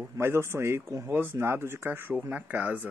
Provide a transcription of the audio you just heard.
Mas eu sonhei com um rosnado de cachorro na casa.